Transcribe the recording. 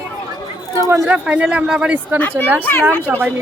তো বন্ধুরা, ফাইনালি আমরা আবার ইস্কনে চলে আসলাম সবাই মিলে।